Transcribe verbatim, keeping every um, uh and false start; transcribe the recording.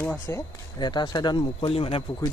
আছে এটা চাইডত মুকলি, মানে পুখুৰী।